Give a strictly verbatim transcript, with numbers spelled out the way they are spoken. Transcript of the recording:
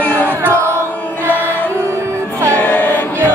ตรงนั้นเธอ